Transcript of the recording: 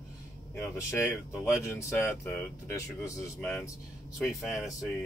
You know, the Shape, the Legend set, the District, this is men's, Sweet Fantasy.